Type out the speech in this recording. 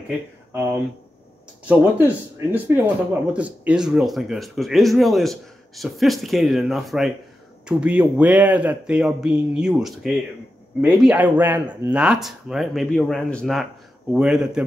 Okay. So what does, in this video I want to talk about what does Israel think of this? Because Israel is sophisticated enough, right, to be aware that they are being used, okay? Maybe Iran not, right? Maybe Iran is not aware that they're